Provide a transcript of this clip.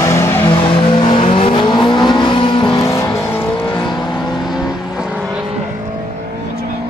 (no speech)